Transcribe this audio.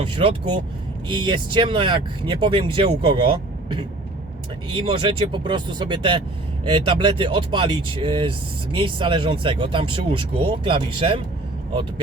W środku i jest ciemno jak nie powiem gdzie u kogo. I możecie po prostu sobie te tablety odpalić z miejsca leżącego, tam przy łóżku, klawiszem. O, tu.